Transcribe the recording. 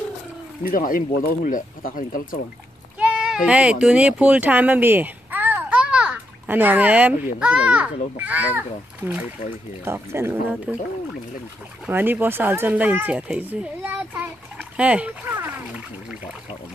Ni dang in bol do hun le khata khan kal chawang. Hey, tuni full time ami. Ano em? Tok chen una tu. Mani bo sal chan la in che thei zu. Hey.